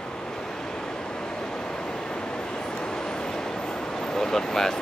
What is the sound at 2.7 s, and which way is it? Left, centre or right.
Vehicle, left.